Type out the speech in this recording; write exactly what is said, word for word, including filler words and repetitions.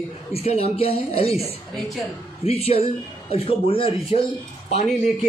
इसका नाम क्या है? Alice, Rachel. रिचल, इसको बोलना रिचल पानी लेके।